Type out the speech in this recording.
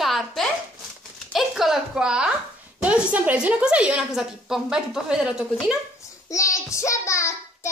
Scarpe, eccola qua, dove ci siamo presi una cosa io e una cosa Pippo. Vai Pippo, fai vedere la tua cosina. Le ciabatte.